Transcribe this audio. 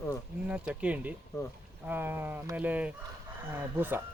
ಇನ್ನು ಚಕ್ಕೆ ಹಿಂಡಿ, ಆಮೇಲೆ ಬೂಸ.